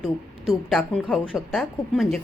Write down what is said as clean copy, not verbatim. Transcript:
तूप टाकून खाऊ शकता. खूप म्हणजे.